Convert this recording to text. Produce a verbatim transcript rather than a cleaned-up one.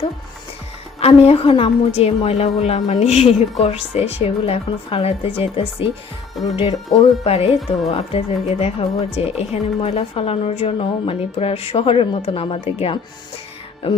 তো আমি এখন আম্মু যে ময়লাগুলা মানে করছে সেগুলো এখন ফালাতে যেতেছি রোডের ওই পারে। তো আপনাদেরকে দেখাবো যে এখানে ময়লা ফালানোর জন্য মানে পুরা শহরের মতন আমাদের গ্রাম।